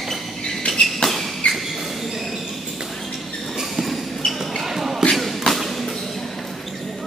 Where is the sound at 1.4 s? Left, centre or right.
Left.